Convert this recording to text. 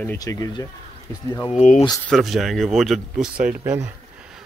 नीचे गिर जाए, इसलिए हम वो उस तरफ जाएंगे, वो जो उस साइड पे है ना।